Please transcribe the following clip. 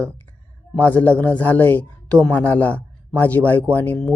माझं लग्न झालंय, तो म्हणाला. माझी बायको आणि.